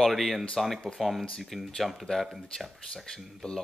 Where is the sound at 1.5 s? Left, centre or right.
Centre.